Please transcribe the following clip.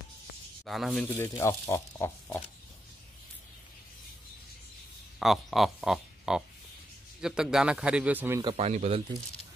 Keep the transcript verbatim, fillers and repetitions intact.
दाना हम इनको देते हैं। आओ आओ आओ आओ आओ आओ आओ आओ। जब तक दाना खा रही बस हम इनका पानी बदलते हैं।